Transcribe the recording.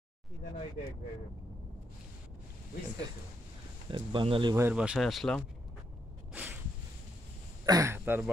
এক বাঙালি ভাইয়ের বাসায় আসলাম। তার।